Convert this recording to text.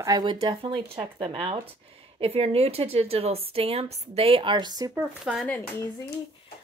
I would definitely check them out. If you're new to digital stamps, they are super fun and easy.